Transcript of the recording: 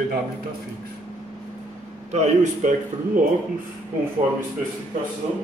PW está fixo. Tá aí o espectro do óculos, conforme especificação.